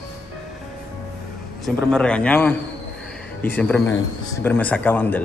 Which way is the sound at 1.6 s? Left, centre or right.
Centre.